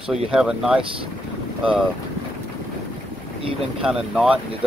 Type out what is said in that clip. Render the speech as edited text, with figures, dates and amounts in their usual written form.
So you have a nice even kind of knot, and it